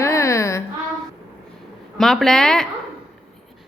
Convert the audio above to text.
மாப்பிள்ளை.